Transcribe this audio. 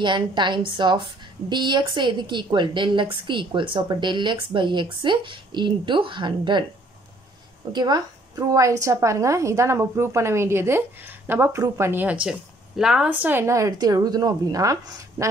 N times of dx எதுக்கு equal? Del எக்ஸ்க்கு equal. So அப்போ del x by x into 100. ஓகேவா? Prove ஆயிடுச்சா பாருங்கள். இதான் நம்ம ப்ரூவ் பண்ண வேண்டியது. நம்ம ப்ரூவ் பண்ணியாச்சு. லாஸ்ட்டாக என்ன எடுத்து எழுதணும் அப்படின்னா, நான்